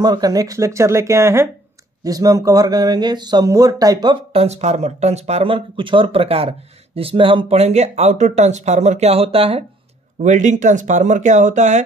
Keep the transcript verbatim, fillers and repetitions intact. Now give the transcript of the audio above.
का next lecture लेके आए हैं, जिसमें हम कवर करेंगे some more type of transformer, transformer के कुछ और प्रकार, जिसमें हम पढ़ेंगे ऑटो ट्रांसफार्मर क्या होता है, वेल्डिंग ट्रांसफार्मर क्या होता है।